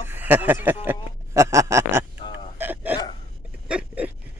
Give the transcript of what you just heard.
Once and for all? Yeah.